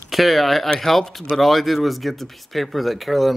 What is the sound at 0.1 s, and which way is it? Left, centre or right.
Speech, centre.